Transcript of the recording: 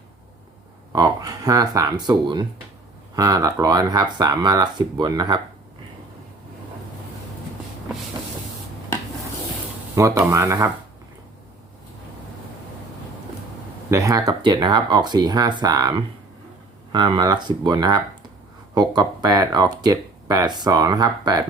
ออก530 5หลักร้อยนะครับ3มาหลัก10บนนะครับ งวดต่อมานะครับ ได้5กับ7นะครับออก4 5 3 5มาหลัก10บนนะครับ6กับ8ออก7 8 2นะครับ8